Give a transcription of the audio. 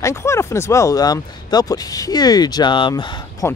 And quite often as well, they'll put huge